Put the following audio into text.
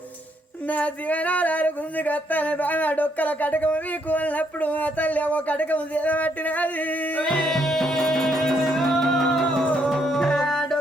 నా జీవనాలు గుంజు కత్తాను బాగా డొక్కల కటకం మీకు అన్నప్పుడు ఆ తల్లి ఒక కటకం చేరబట్టినది.